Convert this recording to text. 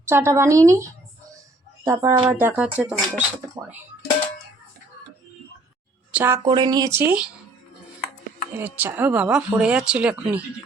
চাটা বানিয়ে নিই, তারপর আবার দেখা হচ্ছে তোমাদের সাথে পরে। চা করে নিয়েছি, এবার চা, ও বাবা পড়ে যাচ্ছিলো এক্ষুনি।